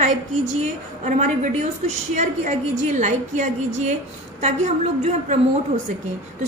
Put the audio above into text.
कीजिए और हमारे वीडियोस को शेयर किया कीजिए, लाइक किया कीजिए, ताकि हम लोग जो है प्रमोट हो सकें। तो।